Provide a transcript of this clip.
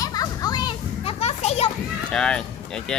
Bảo hộ em là con sẽ dục. Rồi, vậy chơi.